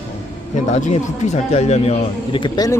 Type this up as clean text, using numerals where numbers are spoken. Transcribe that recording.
그냥 나중에 부피 작게 하려면 이렇게 빼는.